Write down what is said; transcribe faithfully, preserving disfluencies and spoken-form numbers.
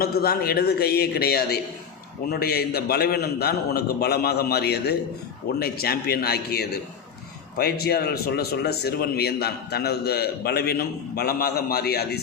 உனக்கு தான் இடது கையே கிடையாதே. உன்னுடைய இந்த பலவீனம்தான் உனக்கு பலமாக மாறியது, உன்னை சாம்பியன் ஆக்கியது. பயிற்சியாளர் சொல்ல சொல்ல சிறுவன் வியந்தான். தனது பலவீனம் பலமாக மாறிய அதிசயம்.